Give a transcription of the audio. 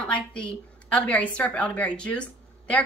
Like the elderberry syrup or elderberry juice. They're